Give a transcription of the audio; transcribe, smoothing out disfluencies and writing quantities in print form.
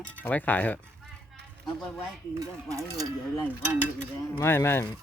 เอาไว้ขายเถอะ เอาไปไว้กินก็ไว้เถอะเดี๋ยวไล่วันก็ได้ ไม่ไม่